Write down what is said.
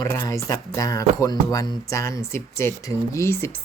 รายสัปดาห์คนวันจันทร์ 17 ถึง